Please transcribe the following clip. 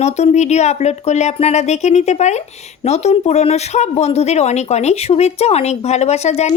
নতুন video upload করলে আপনারা দেখে নিতে পারেন। নতুন পুরনো সব বন্ধুদের অনেক অনেক শুভেচ্ছা, অনেক ভালোবাসা জানিয়ে।